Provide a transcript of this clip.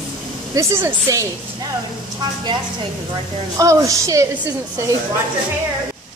This isn't safe. No, Todd's gas tank is right there in the Oh shit, this isn't safe. Watch your hair.